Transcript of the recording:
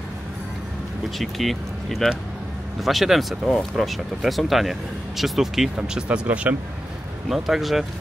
Buciki, ile? 2700, o proszę, to te są tanie. 300, tam 300 z groszem. No także.